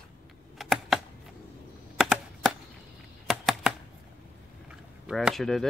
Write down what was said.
Ratchet it